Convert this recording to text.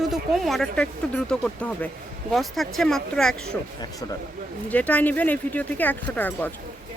যেহেতু কম, অর্ডারটা একটু দ্রুত করতে হবে। গজ থাকছে মাত্র 100। 100 টাকা। যেটাই নেবেন এই ভিডিও থেকে 100 টাকা গজ।